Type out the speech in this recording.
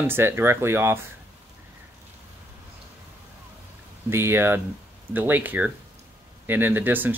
Sunset directly off the lake here, and in the distance.